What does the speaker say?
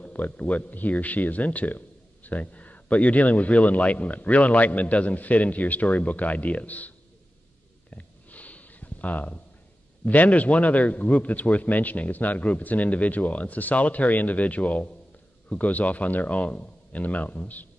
what he or she is into. Say. But you're dealing with real enlightenment. Real enlightenment doesn't fit into your storybook ideas. Okay. Then there's one other group that's worth mentioning. It's not a group, it's an individual. It's a solitary individual who goes off on their own in the mountains.